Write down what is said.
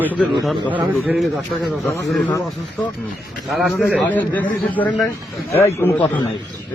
এই কোনো কথা নাই।